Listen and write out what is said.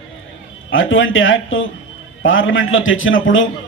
అటువంటి యాక్ట్ పార్లమెంట్లో తెచ్చినప్పుడు.